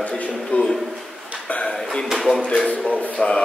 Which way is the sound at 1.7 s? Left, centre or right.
Left.